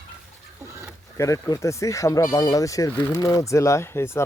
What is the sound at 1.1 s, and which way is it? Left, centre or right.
Speech, left.